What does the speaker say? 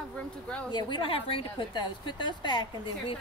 Room to grow. Yeah, we don't have room to put those. Put those back, and then we.